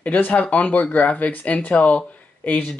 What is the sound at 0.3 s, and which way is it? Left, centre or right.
Speech, left.